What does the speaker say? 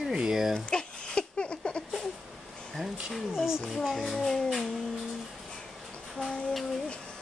Are you? How cute is this little kid? Fly away.